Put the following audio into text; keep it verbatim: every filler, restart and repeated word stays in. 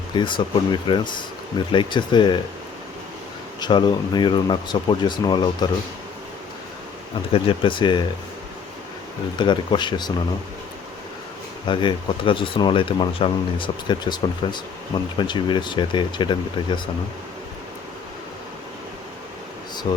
Please support me friends. మీరు like చేస్తే చాలు, మీరు నాకు సపోర్ట్ చేస్తున్న వాళ్ళు అవుతారు. అందుకని చెప్పేసి ఇంతగా రిక్వెస్ట్ చేస్తున్నాను. అలాగే కొత్తగా చూస్తున్న వాళ్ళైతే మన ఛానల్ని సబ్స్క్రైబ్ చేసుకోండి ఫ్రెండ్స్. మంచి మంచి వీడియోస్ అయితే చేయడానికి ట్రై చేస్తాను. సో.